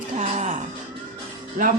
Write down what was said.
ค่ะ เรา